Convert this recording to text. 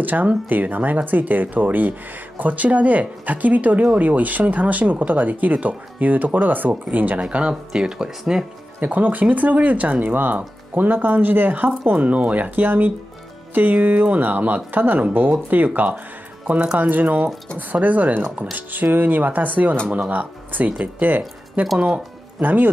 ちゃんっていう名前がついている通り、こちらで焚き火と料理を一緒に楽しむことができるというところがすごくいいんじゃないかなっていうところですね。で、この秘密のグリルちゃんにはこんな感じで8本の焼き網っていうような、ただの棒っていうか、こんな感じのそれぞれのこの支柱に渡すようなものがついていて、で、この波打